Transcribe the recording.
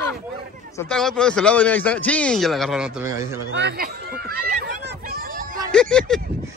Soltaron otro de este lado y ahí está. ¡Chin! Ya la agarraron también ahí, ya la agarraron.